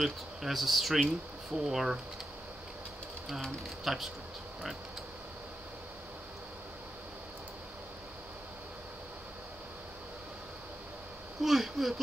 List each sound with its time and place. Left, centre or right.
0.0 s speech: centre
3.3 s speech: centre
11.4 s speech: centre